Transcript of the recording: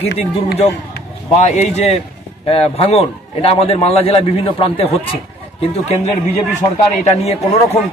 প্রাকৃতিক দুর্যোগ বা এই যে ভাঙন, এটা আমাদের মালদা জেলায় বিভিন্ন প্রান্তে হচ্ছে, কিন্তু কেন্দ্রের বিজেপি সরকার এটা নিয়ে কোনো রকম।